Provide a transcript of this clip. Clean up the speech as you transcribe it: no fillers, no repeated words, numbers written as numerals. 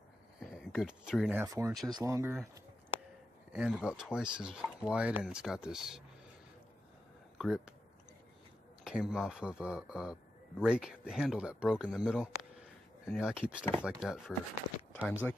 A good 3.5, 4 inches longer and about twice as wide, and it's got this grip. Came off of a rake, the handle that broke in the middle. And yeah, I keep stuff like that for times like